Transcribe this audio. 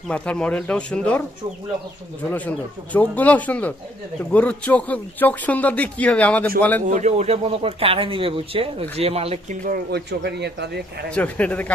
মাথার মডেলটাও সুন্দর, চোখগুলো খুব সুন্দর। ঝুলো সুন্দর, চোখগুলো সুন্দর। তো গরুর চোখ চোখ সুন্দর দিয়ে কি হবে আমাদের বলেন তো? ওটা মনে করে কাড়ে নিবে, বুঝছে, যে মালিক কিনবে ওই চোখের ইয়েটা দিয়ে কাড়ে। চোখ এটাতে।